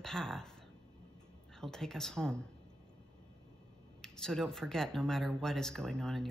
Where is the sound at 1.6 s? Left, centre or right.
Centre.